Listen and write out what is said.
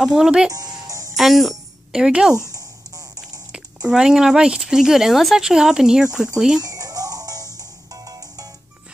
Up a little bit, and there we go. We're riding on our bike. It's pretty good. And let's actually hop in here quickly.